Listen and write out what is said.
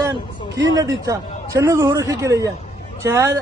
Kiina dhinta jannadu hore ka gelaya.